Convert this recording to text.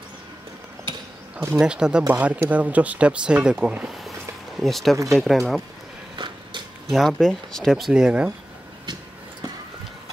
अब नेक्स्ट आता बाहर की तरफ जो स्टेप्स है, देखो ये स्टेप्स देख रहे हैं ना आप, यहाँ पे स्टेप्स लिए गए।